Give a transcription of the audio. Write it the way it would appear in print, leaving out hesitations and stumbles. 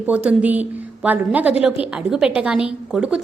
పోతుంది. వాళ్ళున్న గదిలోకి అడుగు పెట్టగానే కొడుకు.